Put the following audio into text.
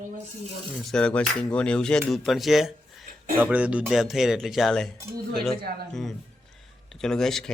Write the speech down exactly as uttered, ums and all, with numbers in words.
સરગવા સિંગોન એવું છે, દૂધ પણ છે. તો આપણે તો દૂધ એમ થઈ રહે એટલે ચાલે. ચલો, હમ તો ચલો ગાઈસ.